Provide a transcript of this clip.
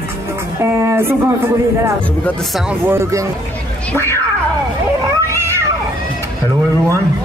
Som kommer få gå vidare. So we got the sound working. Hello everyone.